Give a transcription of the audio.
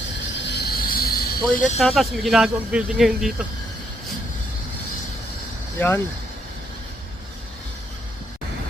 So ingat na, tapos may ginagawang building ngayon dito. Yan.